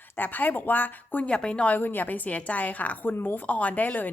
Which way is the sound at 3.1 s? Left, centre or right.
Left.